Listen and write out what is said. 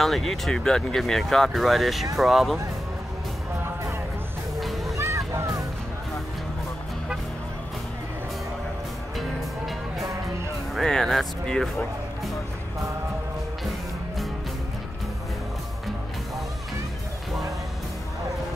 That YouTube doesn't give me a copyright issue problem. Man, that's beautiful.